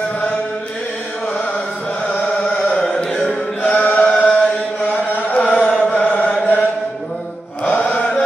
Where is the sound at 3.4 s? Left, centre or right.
Left.